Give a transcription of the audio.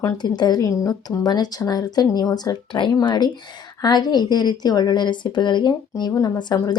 ತಿಂತಾಯಿದ್ರೆ ಇನ್ನೂ ತುಂಬಾ ಚೆನ್ನಾಗಿರುತ್ತೆ. ನೀವು ಒಂದ್ಸಲ ಟ್ರೈ ಮಾಡಿ. ಹಾಗೆ ಇದೇ ರೀತಿ ಒಳ್ಳೊಳ್ಳೆ ರೆಸಿಪಿಗಳಿಗೆ ನೀವು ನಮ್ಮ ಸಮೃದ್ಧಿ.